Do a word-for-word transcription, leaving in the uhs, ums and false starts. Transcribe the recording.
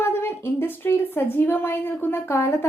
മാധവൻ ഇൻഡസ്ട്രിയിൽ സജീവമായി നിൽക്കുന്ന കാലത്താണ്.